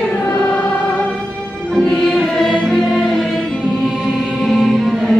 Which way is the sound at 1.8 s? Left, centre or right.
Centre.